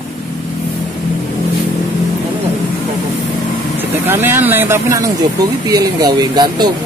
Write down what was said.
Cetekane aneh, tapi nek nang jaba ki piye le gawe gantung.